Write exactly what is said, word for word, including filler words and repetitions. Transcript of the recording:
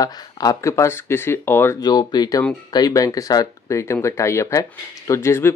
आपके पास किसी और जो पेटीएम कई बैंक के साथ पेटीएम का टाई अप है, तो जिस भी।